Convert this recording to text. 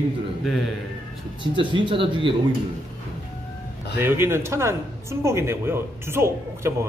힘들어요. 네. 진짜 주인 찾아주기가 너무 힘들어요. 네, 여기는 천안 순복이네고요. 주소 혹시 한번.